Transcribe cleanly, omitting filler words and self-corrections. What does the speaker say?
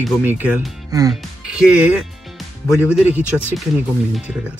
Dico, Michael, che voglio vedere chi ci azzecca nei commenti, ragazzi.